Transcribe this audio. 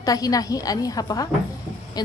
नाही. आणि हा पहा.